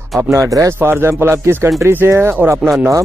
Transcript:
अपना address, for example आप किस कंट्री से हैं, और अपना नाम।